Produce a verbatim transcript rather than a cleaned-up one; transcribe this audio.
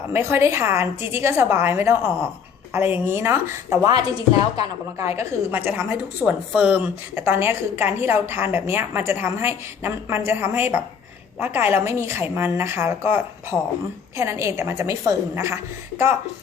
ไม่ค่อยได้ทานจีจี้ก็สบายไม่ต้องออกอะไรอย่างนี้เนาะแต่ว่าจริงๆแล้วการออกกำลังกายก็คือมันจะทำให้ทุกส่วน firm แต่ตอนนี้คือการที่เราทานแบบนี้มันจะทำให้น้ำมันจะทำให้แบบร่างกายเราไม่มีไขมันนะคะ แล้วก็ผอมแค่นั้นเองแต่มันจะไม่ firm นะคะ ก็